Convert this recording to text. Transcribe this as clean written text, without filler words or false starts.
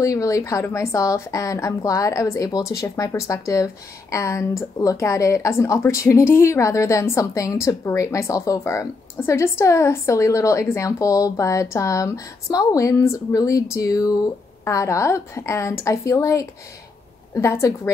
Really, really proud of myself, and I'm glad I was able to shift my perspective and look at it as an opportunity rather than something to berate myself over. So just a silly little example, but small wins really do add up, and I feel like that's a great